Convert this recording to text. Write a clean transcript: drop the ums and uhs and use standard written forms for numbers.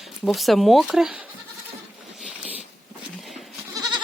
Бо все мокре.